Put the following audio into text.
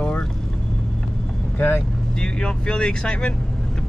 Okay. You don't feel the excitement? The